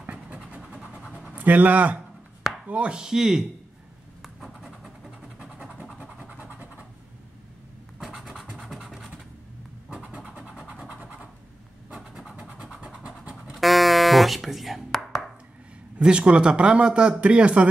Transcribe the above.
Έλα. Όχι. Όχι, παιδιά. Δύσκολα τα πράγματα. 3 στα